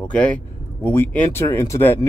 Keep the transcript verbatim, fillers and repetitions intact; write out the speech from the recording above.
Okay? When we enter into that new